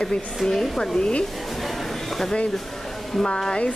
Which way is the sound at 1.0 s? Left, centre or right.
Left.